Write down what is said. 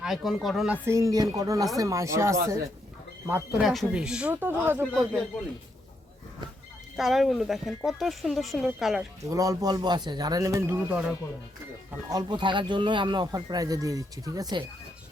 Icon cotton আছে, Indian cotton আছে, মাইশা আছে, মাত্র 120। দ্রুত যোগাযোগ করবেন। কালারগুলো দেখেন, কত সুন্দর সুন্দর কালার। এগুলো অল্প অল্প আছে, যারা নেবেন দ্রুত অর্ডার করবেন, কারণ অল্প থাকার জন্যই আমরা অফার প্রাইজে দিয়ে দিচ্ছি, ঠিক আছে?